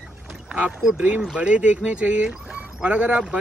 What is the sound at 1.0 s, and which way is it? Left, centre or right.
Speech, right.